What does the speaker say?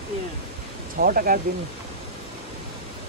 6 टका दिनु।